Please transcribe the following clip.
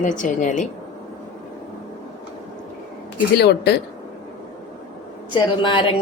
വെച്ച് കഴിഞ്ഞാൽ ഇതിലോട്ട് ചെറുനാരങ്ങ.